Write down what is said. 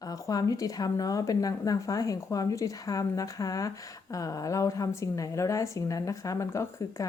ความยุติธรรมเนาะเป็นนางฟ้าแห่งความยุติธรรมนะคะ เราทำสิ่งไหนเราได้สิ่งนั้นนะคะ มันก็คือการ